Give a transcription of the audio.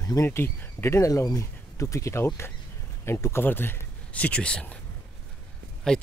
Humidity didn't allow me to pick it out and to cover the situation. I